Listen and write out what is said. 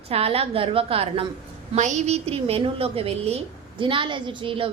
చాలా గర్వకారణం. My V3 మెనూలోకి వెళ్ళి జినాలజీ ట్రీలో.